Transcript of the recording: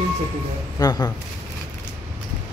Set ಇದೆ. ಹಾಂ ಹಾಂ.